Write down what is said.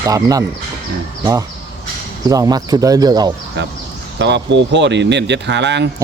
ตามนั่นเนาะพี่น้องมักชุดได้เลือกเอา ครับ แต่ว่าปูโพนี่เน้น75ล่าง